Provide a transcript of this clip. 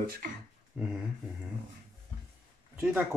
Czyli na